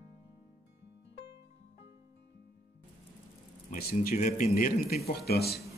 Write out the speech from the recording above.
Mas se não tiver peneira, não tem importância.